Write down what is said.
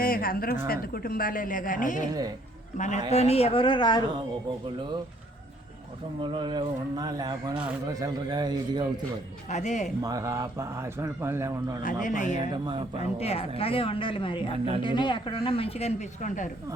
అందరూ పెద్ద కుటుంబాలేలే కానీ అదే. మనతోని ఎవరు రారు. ఒక్కొక్కరు కుటుంబంలో ఉన్నా లేకపోయినా అల్లరి చిల్లరగా ఇదిగా అవుతున్నారు. అదే. మాకు ఆశమైన పనులు ఏముండవు. మా పని అదేనయ్యా, అంటే మా అంతే, అట్లాగే ఉండాలి మరి. అట్లుంటేనే ఎక్కడున్నా మంచిగా అనిపించుకుంటారు.